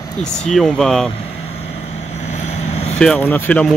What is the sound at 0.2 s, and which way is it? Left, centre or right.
Speech, centre.